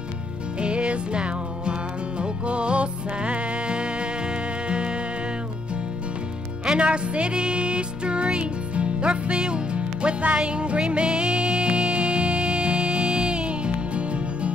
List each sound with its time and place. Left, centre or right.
0.6 s music: right
6.8 s music: right